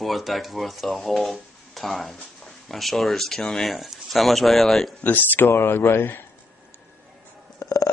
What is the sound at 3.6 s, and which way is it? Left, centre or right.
Speech, centre.